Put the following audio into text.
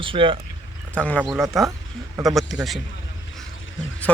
श्रेया चांगला बोल आता. आता बत्ती कशी.